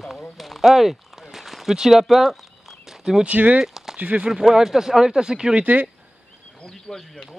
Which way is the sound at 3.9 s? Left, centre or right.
Right.